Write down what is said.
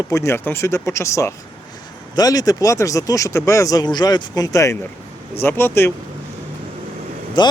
По днях, там все йде по часах. Далі ти платиш за те, що тебе загружають в контейнер. Заплатив.